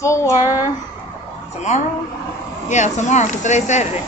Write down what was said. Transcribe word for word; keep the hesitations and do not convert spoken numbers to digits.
For tomorrow? Yeah, tomorrow, 'cause today's Saturday.